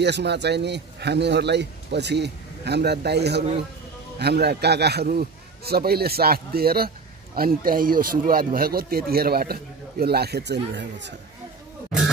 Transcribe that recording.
यसमा चाहिँ नि हामीहरूलाई पछि हाम्रा दाईहरू, हाम्रा काकाहरू सबैले साथ दिएर अनि त्यहाँ यो सुरुवात भएको, त्यतिखेरबाट यो लाखे चलिरहेको छ।